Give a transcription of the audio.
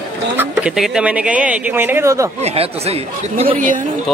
कितने कितने महीने के हैं? एक एक महीने के, दो दो? है तो सही। मगर ये है ना। तो।